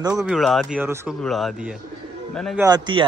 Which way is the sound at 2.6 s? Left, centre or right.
Centre.